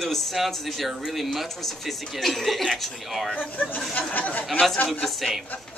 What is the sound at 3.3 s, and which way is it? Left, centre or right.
Speech, left.